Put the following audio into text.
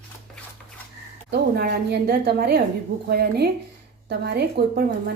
તો ઉનાળાની અંદર તમારે હળવી ભૂખ હોય અને તમારે કોઈ પણ મહેમાન.